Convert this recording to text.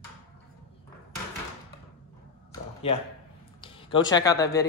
So yeah, go check out that video.